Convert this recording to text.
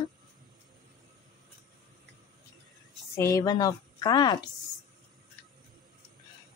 Seven of Cups.